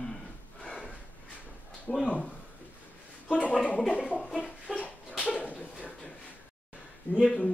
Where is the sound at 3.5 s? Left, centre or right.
Left.